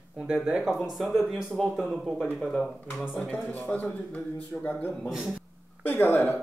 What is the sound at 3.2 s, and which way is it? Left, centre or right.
Speech, centre.